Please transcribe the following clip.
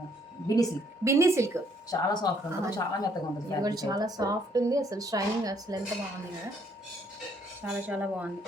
Binny silk. Binny silk. చాలా soft ఉంటుంది, చాలా మెత్తగా ఉంటుంది. ఇది కూడా చాలా సాఫ్ట్ ఉంది. అసలు షైనింగ్ అసలు ఎంత బాగుంది కదా, చాలా చాలా బాగుంది.